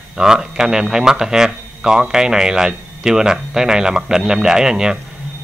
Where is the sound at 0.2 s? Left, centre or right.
Centre.